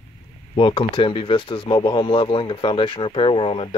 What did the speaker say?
Welcome to MB Vista's Mobile Home Leveling and Foundation Repair. We're on a